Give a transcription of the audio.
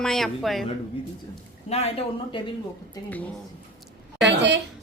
মাই আপ্যায়ন। না, এটা অন্য টেবিল ওপর থেকে নিয়ে এসেছি। এই যে।